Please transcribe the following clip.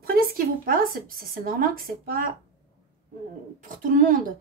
Prenez ce qui vous parle, c'est normal que c'est pas pour tout le monde.